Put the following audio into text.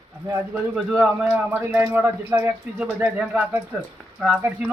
અમે આજુબાજુ બધું અમે અમારી લાઈનવાળા જેટલા વ્યક્તિ છે બધા ધ્યાન રાખે જ છે, પણ આગળથી.